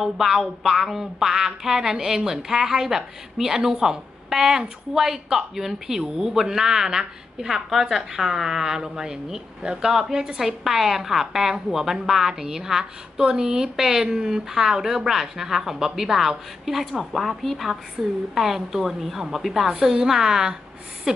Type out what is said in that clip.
บาๆบางๆแค่นั้นเองเหมือนแค่ให้แบบมีอนูของแป้งช่วยเกาะอยู่บนผิวบนหน้านะ พี่พักก็จะทาลงมาอย่างนี้ แล้วก็พี่พักจะใช้แปรงค่ะ แปรงหัวบานๆอย่างนี้นะคะ ตัวนี้เป็น powder brush นะคะของ Bobbi Brown พี่พักจะบอกว่าพี่พักซื้อแปรงตัวนี้ของ Bobbi Brown ซื้อมา